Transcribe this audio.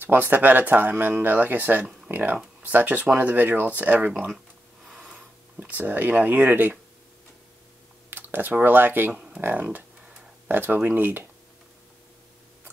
It's one step at a time, and like I said, you know, it's not just one individual, it's everyone. It's, you know, unity. That's what we're lacking, and that's what we need.